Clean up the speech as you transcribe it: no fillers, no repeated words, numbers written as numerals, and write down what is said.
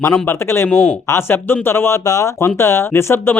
మనం బ్రతకలేము. ఆ శబ్దం తర్వాత కొంత నిశ్శబ్దం.